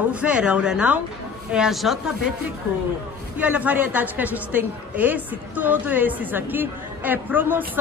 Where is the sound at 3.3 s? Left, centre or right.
Centre.